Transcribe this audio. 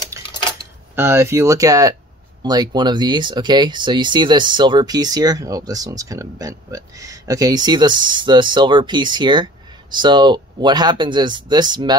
If you look at like one of these, okay, so you see this silver piece here. Oh, this one's kind of bent, but okay, you see this, the silver piece here. So what happens is this